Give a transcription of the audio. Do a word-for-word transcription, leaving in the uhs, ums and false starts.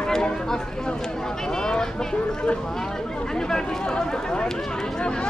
Ano ba gusto?